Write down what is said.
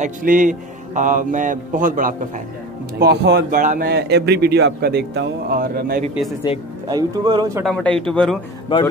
Actually मैं बहुत बड़ा आपका फैन हूँ, बहुत बड़ा। मैं एवरी वीडियो आपका देखता हूँ और मैं भी पेशे से एक यूट्यूबर हूँ, छोटा मोटा यूट्यूबर हूँ।